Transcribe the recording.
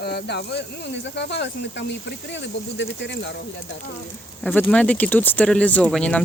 Да, ви, ну, не заховалась, ми там її прикрили, бо буде ветеринар оглядати її. Ведмедики тут стерилізовані. Нам.